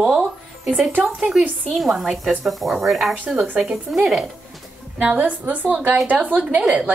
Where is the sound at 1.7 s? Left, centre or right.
Centre.